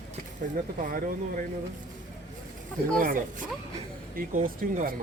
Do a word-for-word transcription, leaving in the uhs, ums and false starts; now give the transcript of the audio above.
അപ്പൊ ഇന്നത്തെ താരം എന്ന് പറയുന്നത് നിങ്ങളാണ്, ഈ കോസ്റ്റ്യൂം കാരണം.